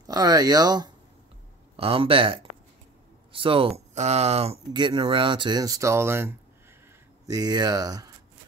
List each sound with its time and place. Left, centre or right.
0.0 s speech: centre